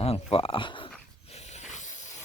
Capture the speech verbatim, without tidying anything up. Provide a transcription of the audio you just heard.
นางฟ้า.